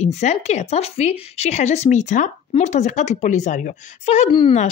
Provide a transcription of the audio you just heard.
إنسان كيعترف في شي حاجة سميتها مرتزقة البوليزاريو. فهاد.